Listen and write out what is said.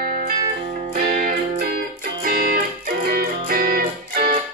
(no speech)